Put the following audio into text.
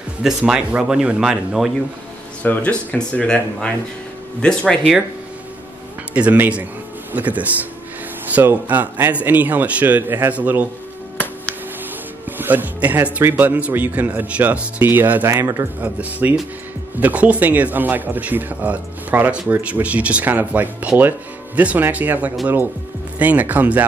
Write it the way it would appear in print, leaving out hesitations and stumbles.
This might rub on you and might annoy you. So just consider that in mind. This right here is amazing. Look at this. So as any helmet should, it has a little, it has three buttons where you can adjust the diameter of the sleeve. The cool thing is, unlike other cheap products, which you just kind of like pull it, this one actually has like a little thing that comes out.